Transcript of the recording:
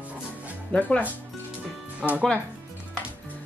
来，过来，啊，过来。